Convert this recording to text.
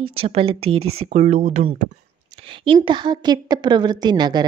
ಚಪಲ ತೀರಿಸಿಕೊಳ್ಳುವುದುಂಟು. ಇಂತಹ ಕೆಟ್ಟ ಪ್ರವೃತ್ತಿ ನಗರ.